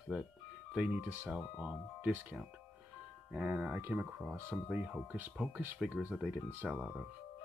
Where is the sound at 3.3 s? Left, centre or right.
Centre.